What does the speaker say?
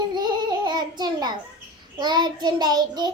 ഒച്ചുണ്ടാവും. അങ്ങനെ ഒച്ചുണ്ടായിട്ട്.